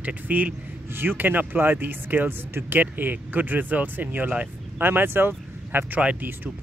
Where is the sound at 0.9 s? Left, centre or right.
Right.